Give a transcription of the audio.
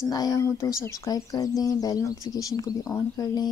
पसंद आया हो तो सब्सक्राइब कर दें, बेल नोटिफिकेशन को भी ऑन कर लें।